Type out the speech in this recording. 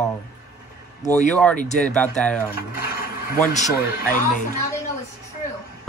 Well, you already did about that one short I made. So now they know it's true.